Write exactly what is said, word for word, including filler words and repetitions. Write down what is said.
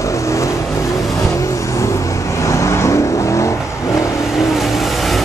(no speech)